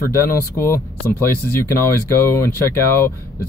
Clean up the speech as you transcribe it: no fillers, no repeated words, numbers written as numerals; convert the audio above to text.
For dental school, some places you can always go and check out.